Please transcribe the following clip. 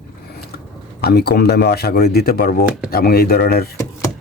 আমি কম দামে আশা করি দিতে পারবো। এবং এই ধরনের।